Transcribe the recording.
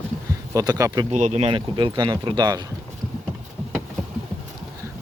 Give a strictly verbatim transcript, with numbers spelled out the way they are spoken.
Отака прибула до мене кобилка на продажу.